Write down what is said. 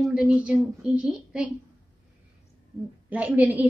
Dani siyang ihi kay lahi man din ang ihi.